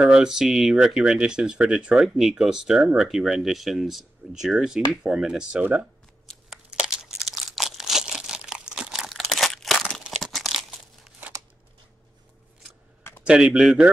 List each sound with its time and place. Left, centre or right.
0.0 s speech: centre
6.5 s crumpling: centre
13.2 s speech: centre